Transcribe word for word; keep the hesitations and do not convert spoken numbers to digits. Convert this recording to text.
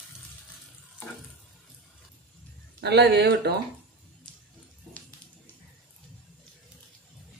நல்லா வேகட்டும்.